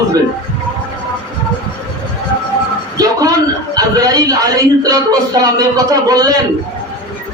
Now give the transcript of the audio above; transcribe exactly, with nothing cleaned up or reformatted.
বুঝবেন। যখন আজরাইল আলাইহিস সালাম এই কথা বললেন।